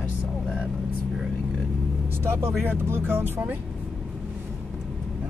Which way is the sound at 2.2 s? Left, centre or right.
Right.